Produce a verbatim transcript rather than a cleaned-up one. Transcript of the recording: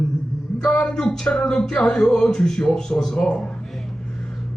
건강한 육체를 얻게 하여 주시옵소서.